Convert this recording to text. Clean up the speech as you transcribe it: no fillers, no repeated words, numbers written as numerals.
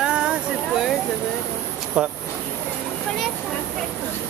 Ah, sí, pues, de veras. What?